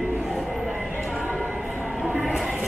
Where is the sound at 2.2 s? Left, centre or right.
Centre.